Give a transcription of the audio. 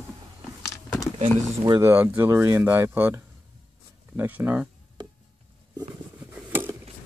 And this is where the auxiliary and the iPod connection are.